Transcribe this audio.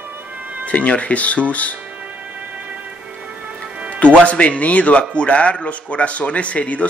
Señor Jesús, tú has venido a curar los corazones heridos.